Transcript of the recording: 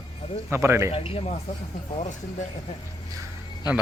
അത് എന്നാ പറയല്ലേ? കഴിഞ്ഞ മാസം ഫോറസ്റ്റിന്റെ. കണ്ടോ?